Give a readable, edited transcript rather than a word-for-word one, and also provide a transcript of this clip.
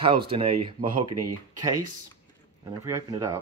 Housed in a mahogany case, and if we open it up,